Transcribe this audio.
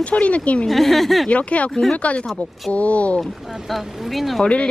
처리 느낌인데 이렇게 해야 국물까지 다 먹고. 맞아. 우리는 버릴.